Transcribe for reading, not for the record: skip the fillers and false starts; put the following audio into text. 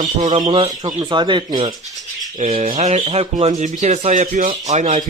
Program buna çok müsaade etmiyor. Her kullanıcı bir kere say yapıyor. Aynı IP.